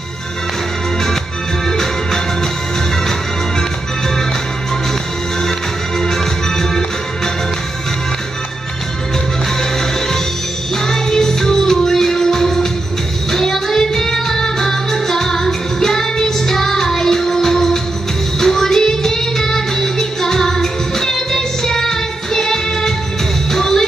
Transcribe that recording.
Я рисую белым мелом облака, я мечтаю увидеть наверняка это счастье.